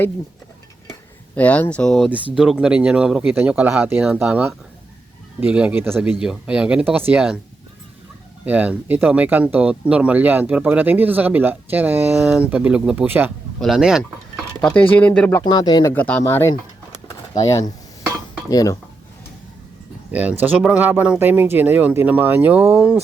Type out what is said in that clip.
Ayan, so durog na rin yan mga bro. Kita nyo, kalahati na ang tama. Hindi lang kita sa video. Ayan, ganito kasi yan. Ayan, ito may kanto, normal yan. Pero pagdating dito sa kabila, charan, pabilog na po siya. Wala na yan. Pati yung cylinder block natin, nagkatama rin. Ayan. Ayan o. Ayan. Sa sobrang haba ng timing chain, ayun, tinamaan yung